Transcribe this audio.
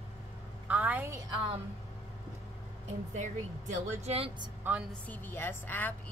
I am very diligent on the CVS app.